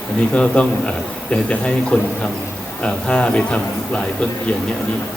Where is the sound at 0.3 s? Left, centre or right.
Centre.